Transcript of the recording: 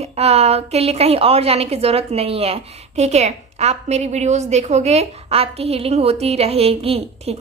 के लिए कहीं और जाने की ज़रूरत नहीं है, ठीक है। आप मेरी वीडियोस देखोगे, आपकी हीलिंग होती रहेगी, ठीक।